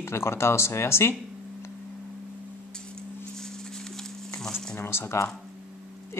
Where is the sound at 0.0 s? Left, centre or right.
Left.